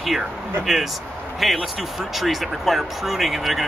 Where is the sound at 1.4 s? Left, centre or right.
Centre.